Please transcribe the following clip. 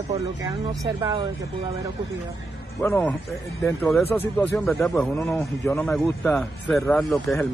Por lo que han observado de que pudo haber ocurrido. Bueno, dentro de esa situación, ¿verdad? Pues yo no me gusta cerrar lo que es el